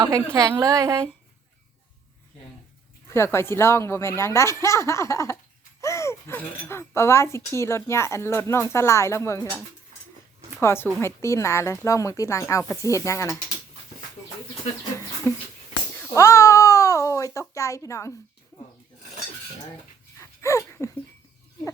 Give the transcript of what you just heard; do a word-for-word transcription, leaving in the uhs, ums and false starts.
เอาแข็งๆเลยเฮ้ย แข็ง เพื่อข่อยสิลองบ่แม่นหยังได้ ปะว่าสิขี่รถเนี่ยอันรถน้องสลายแล้วเมืองพี่น้อง พอสูงให้ตีนหนาเลยลองเมืองตีนหลังเอาปฏิเหตุยังอ่ะนะ โอ้ยตกใจพี่น้อง ได้